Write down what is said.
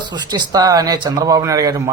సృష్టిస్తా అనే చంద్రబాబు నాయుడు గారి.